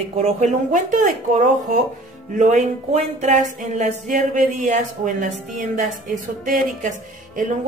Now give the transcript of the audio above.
Corojo. El ungüento de corojo lo encuentras en las hierberías o en las tiendas esotéricas. El ungüento